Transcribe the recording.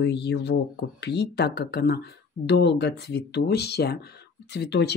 Его купить, так как она долго цветущая. Цветочек.